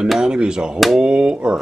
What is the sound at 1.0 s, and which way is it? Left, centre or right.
Speech, centre.